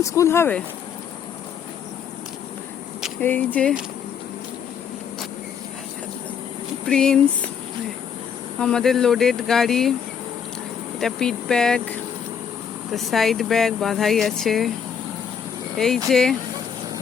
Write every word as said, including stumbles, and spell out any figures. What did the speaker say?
School হবে। এই যে প্রিন্স, আমাদের লোডেড গাড়ি, এটা পিট ব্যাগ, সাইড ব্যাগ বাঁধাই আছে। এই যে।